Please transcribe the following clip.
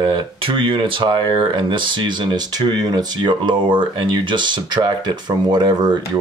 2 units higher and this season is 2 units lower, and you just subtract it from whatever